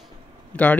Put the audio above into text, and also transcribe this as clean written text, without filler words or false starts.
गाड़ी।